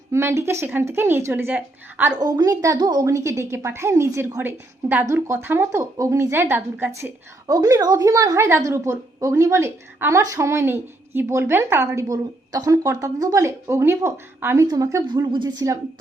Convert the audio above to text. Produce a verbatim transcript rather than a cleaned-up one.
ম্যান্ডিকে সেখান থেকে নিয়ে চলে যায়। আর অগ্নির দাদু অগ্নিকে ডেকে পাঠায় নিজের ঘরে। দাদুর কথা মতো অগ্নি যায় দাদুর কাছে। অগ্নির অভিমান হয় দাদুর ওপর। অগ্নি বলে, আমার সময় নেই, কি বলবেন তাড়াতাড়ি বলুন। তখন কর্তা দাদু বলে, অগ্নিভ, আমি তোমাকে ভুল বুঝেছিলাম।